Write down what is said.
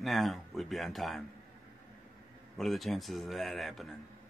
Now, we'd be on time. What are the chances of that happening?